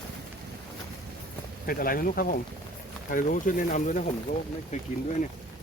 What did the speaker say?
เห็ดอะไรไม่รู้ครับผม ใครรู้ช่วยแนะนำด้วยนะผมก็ไม่เคยกินด้วยเนี่ย